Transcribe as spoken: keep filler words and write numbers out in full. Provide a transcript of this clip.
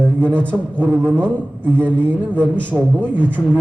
Yönetim Kurulu'nun üyeliğinin vermiş olduğu yükümlülük.